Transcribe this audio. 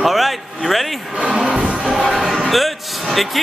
All right, you ready? Üç, iki.